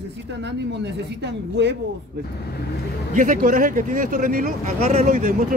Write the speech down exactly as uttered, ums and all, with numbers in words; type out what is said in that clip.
Necesitan ánimo, necesitan huevos. Y ese coraje que tiene esto, Renilo, agárralo y demuéstralo.